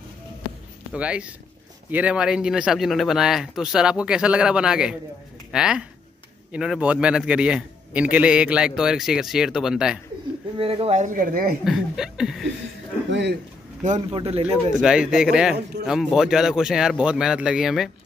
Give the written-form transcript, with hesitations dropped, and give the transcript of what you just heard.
तो गाइस ये रहे हमारे इंजीनियर साहब जिन्होंने बनाया है। तो सर आपको कैसा लग रहा है बना के? हैं, इन्होंने बहुत मेहनत करी है, इनके लिए एक लाइक तो एक शेयर तो बनता है। ये मेरे को वायरल कर देगा। राहुल फोटो ले ले। तो गाइस देख रहे हैं हम बहुत ज़्यादा खुश हैं यार, बहुत मेहनत लगी हमें।